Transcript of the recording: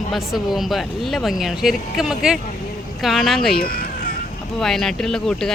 Bus പോകുമ്പോൾ നല്ല ഭംഗിയാണ്, ശരിക്കും നമുക്ക് കാണാൻ കഴിയും. അപ്പോൾ വയനാട്ടിലുള്ള കൂട്ടുകാർ.